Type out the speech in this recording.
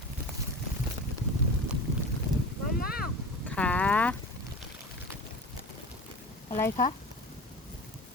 Mama. ขา อะไรคะ?